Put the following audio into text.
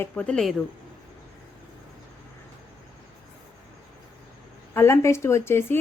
లేకపోతే లేదు. అల్లం పేస్ట్ వచ్చేసి